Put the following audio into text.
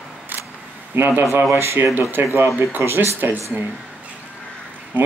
Nadawała się do tego, aby korzystać z niej.